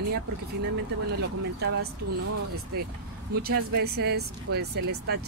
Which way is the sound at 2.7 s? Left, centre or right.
Right.